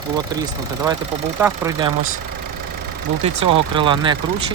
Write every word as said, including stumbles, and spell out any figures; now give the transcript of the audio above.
Було тріснуте. Давайте по болтах пройдемось. Болти цього крила не кручені.